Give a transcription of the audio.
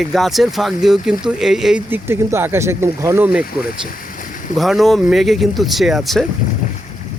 গাছের ফাঁক দিয়েও কিন্তু এই দিকটা কিন্তু আকাশ একদম ঘন মেঘ করেছে, ঘন মেঘে কিন্তু ছেয়ে আছে।